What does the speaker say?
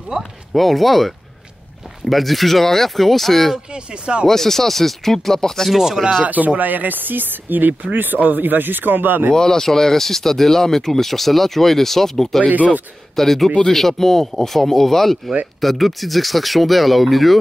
Ouais, on le voit, ouais. Bah, le diffuseur arrière, frérot, c'est. Ah, ok, c'est ça. Ouais, c'est ça, c'est toute la partie noire, exactement. Sur la RS6, il est plus, il va jusqu'en bas même. Voilà, sur la RS6, t'as des lames et tout, mais sur celle-là, tu vois, il est soft, donc t'as les deux pots d'échappement en forme ovale. Ouais. T'as deux petites extractions d'air là au milieu.